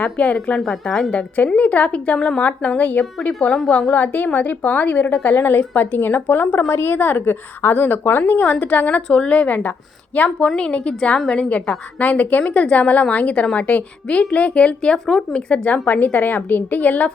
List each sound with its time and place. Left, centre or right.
0.0 s a woman's voice: left; by 1.0 s centre
1.5 s a woman's voice: left
3.9 s a woman's voice: left
6.7 s a woman's voice: left
14.9 s speech: centre
15.3 s a woman's voice: left
15.9 s a woman's voice: left